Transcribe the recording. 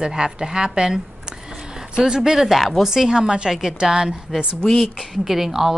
that have to happen. So there's a bit of that. We'll see how much I get done this week, getting all